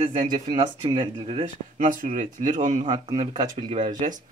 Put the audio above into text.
Zencefil nasıl çimlendirilir, nasıl üretilir, onun hakkında birkaç bilgi vereceğiz.